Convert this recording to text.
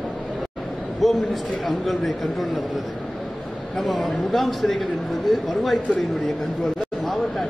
Home ministry அவங்களுடைய கண்ட்ரோலில் வர்றது. நம்ம முகாம் சிறைகள் என்பது வருவாய்த்துறையினுடைய கண்ட்ரோலில் மாவட்ட.